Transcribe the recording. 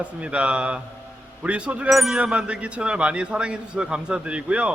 반갑습니다. 우리 소중한 인연 만들기 채널 많이 사랑해주셔서 감사드리고요.